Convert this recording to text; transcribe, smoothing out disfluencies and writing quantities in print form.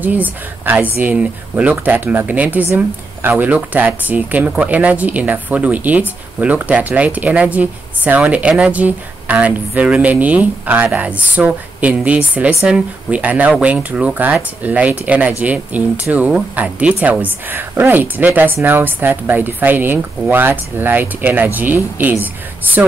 As in, we looked at magnetism, we looked at chemical energy in the food we eat, we looked at light energy, sound energy, and very many others. So in this lesson, we are now going to look at light energy into details. Right, let us now start by defining what light energy is. So